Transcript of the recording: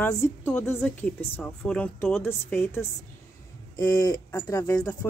Quase todas aqui, pessoal, foram todas feitas através da